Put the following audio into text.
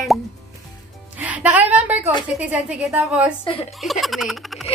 Naka-remember ko, citizen, sige, tapos.